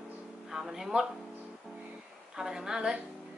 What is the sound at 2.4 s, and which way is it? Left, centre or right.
Speech, centre.